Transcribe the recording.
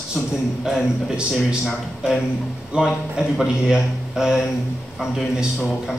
Something a bit serious now. Like everybody here, I'm doing this for Cancer.